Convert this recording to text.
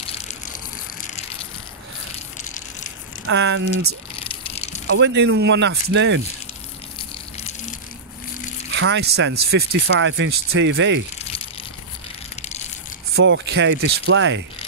And I went in one afternoon. Hisense 55-inch TV, 4K display.